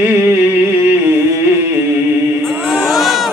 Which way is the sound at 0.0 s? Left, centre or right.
Right.